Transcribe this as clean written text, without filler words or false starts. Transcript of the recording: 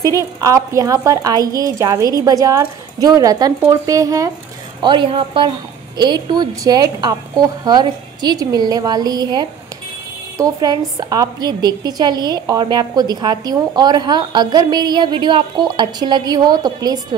सिर्फ आप यहाँ पर आइए जावेरी बाज़ार जो रतनपोल पे है, और यहाँ पर A to Z आपको हर चीज़ मिलने वाली है। तो फ्रेंड्स आप ये देखते चलिए और मैं आपको दिखाती हूँ। और हाँ, अगर मेरी यह वीडियो आपको अच्छी लगी हो तो प्लीज़।